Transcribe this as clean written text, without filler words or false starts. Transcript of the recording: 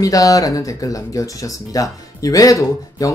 라는 댓글 남겨주셨습니다. 이 외에도.